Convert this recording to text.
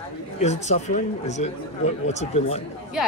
Is it suffering? Is it what's it been like? Yeah.